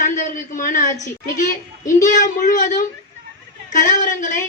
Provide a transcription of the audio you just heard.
சார்ந்தவர்களுக்குமான ஆட்சி. இன்னைக்கு இந்தியா முழுவதும் கலவரங்களை.